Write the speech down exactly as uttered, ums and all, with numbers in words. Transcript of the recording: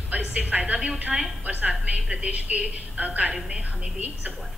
और इससे फायदा भी उठाएं और साथ में प्रदेश के कार्यों में हमें भी सपोर्ट।